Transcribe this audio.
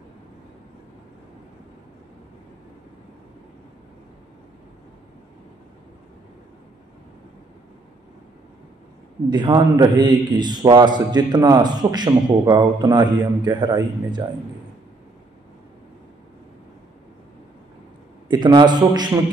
ध्यान रहे कि श्वास जितना सूक्ष्म होगा उतना ही हम गहराई में जाएंगे। इतना सूक्ष्म।